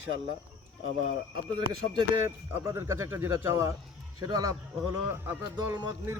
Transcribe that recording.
ইনশাআল্লাহ। আবার আপনাদেরকে সবচেয়ে আপনাদের কাছে একটা যেটা চাওয়া সেটা হলো আপনার দলমত।